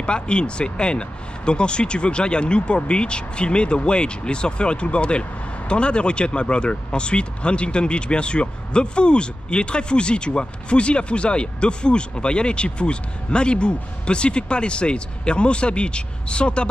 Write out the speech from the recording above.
Pas in, c'est N. Donc ensuite, tu veux que j'aille à Newport Beach filmer The Wage, les surfeurs et tout le bordel. T'en as des requêtes, my brother. Ensuite, Huntington Beach, bien sûr. The Foos, il est très fousi, tu vois. Fousi la fousaille. The Foos, on va y aller, Cheap Foos. Malibu, Pacific Palisades, Hermosa Beach, Santa